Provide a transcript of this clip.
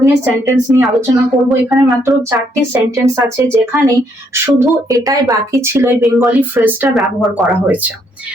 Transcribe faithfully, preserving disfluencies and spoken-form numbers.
Sentence নিয়ে আলোচনা করব। এখানে মাত্র চারটি সেন্টেন্স আছে, যেখানে শুধু এটাই বাকি ছিল, এই বেঙ্গলি ফ্রেজটা ব্যবহার করা হয়েছে।